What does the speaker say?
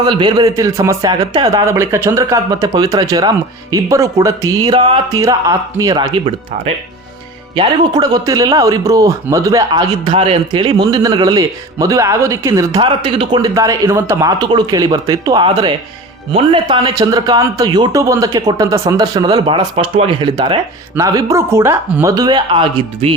ಬೇರೆ ಬೇರೆ ರೀತಿಯಲ್ಲಿ ಸಮಸ್ಯೆ ಆಗುತ್ತೆ. ಅದಾದ ಬಳಿಕ ಚಂದ್ರಕಾಂತ್ ಮತ್ತೆ ಪವಿತ್ರ ಜಯರಾಮ್ ಇಬ್ಬರು ಕೂಡ ತೀರಾ ತೀರಾ ಆತ್ಮೀಯರಾಗಿ ಬಿಡುತ್ತಾರೆ. ಯಾರಿಗೂ ಕೂಡ ಗೊತ್ತಿರಲಿಲ್ಲ ಅವರಿಬ್ಬರು ಮದುವೆ ಆಗಿದ್ದಾರೆ ಅಂತೇಳಿ. ಮುಂದಿನ ದಿನಗಳಲ್ಲಿ ಮದುವೆ ಆಗೋದಕ್ಕೆ ನಿರ್ಧಾರ ತೆಗೆದುಕೊಂಡಿದ್ದಾರೆ ಎನ್ನುವಂಥ ಮಾತುಗಳು ಕೇಳಿ ಬರ್ತಾ ಇತ್ತು. ಆದರೆ ಮೊನ್ನೆ ತಾನೇ ಚಂದ್ರಕಾಂತ್ ಯೂಟ್ಯೂಬ್ ಒಂದಕ್ಕೆ ಕೊಟ್ಟಂತ ಸಂದರ್ಶನದಲ್ಲಿ ಬಹಳ ಸ್ಪಷ್ಟವಾಗಿ ಹೇಳಿದ್ದಾರೆ, ನಾವಿಬ್ಬರು ಕೂಡ ಮದುವೆ ಆಗಿದ್ವಿ.